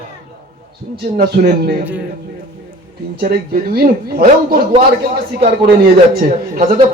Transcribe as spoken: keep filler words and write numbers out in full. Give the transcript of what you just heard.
শুনছেন না শুনেননি? তিন চারেক বেদুইন ভয়ঙ্কর গোয়ারকেলকে শিকার করে নিয়ে যাচ্ছে। হযরত।